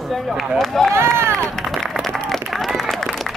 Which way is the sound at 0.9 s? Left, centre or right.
Right.